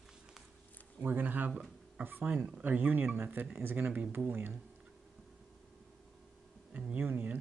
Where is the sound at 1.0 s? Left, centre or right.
Right.